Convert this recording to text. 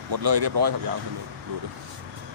หมดเลยเรียบร้อยครับยางดูดิ